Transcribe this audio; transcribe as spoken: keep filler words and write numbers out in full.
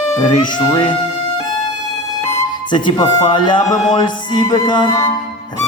Перейшли. Це типа фа, ля, бемоль, сі бекар.